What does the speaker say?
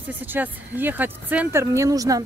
Сейчас ехать в центр, мне нужно